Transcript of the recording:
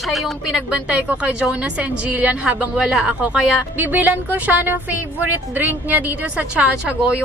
Siya yung pinagbantay ko kay Jonas and Jillian habang wala ako. Kaya bibilan ko siya ng favorite drink niya dito sa Chachago.